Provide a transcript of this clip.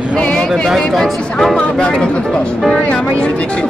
Nee, maar het is allemaal de buitenkant van het glas. Ja, maar je hebt Ik zie.